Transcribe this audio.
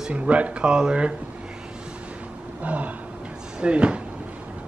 In red color. Let's see.